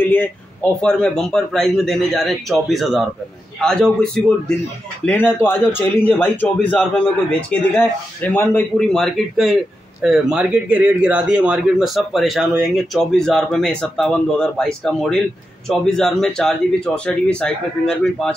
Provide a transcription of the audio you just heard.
लिए ऑफर में bumper price में देने जा रहे हैं 24,000 रुपये में। आ जाओ, किसी को लेना है तो आ जाओ, चैलेंज है भाई। 24,000 रुपये में कोई बेच के दिखाए। रहमान भाई पूरी मार्केट के रेट गिरा दिए, मार्केट में सब परेशान हो जाएंगे। 24,000 रुपये में 57 2022 का मॉडल, 24,000 में 4 GB 64 GB, side में फिंगरप्रिंट, 5।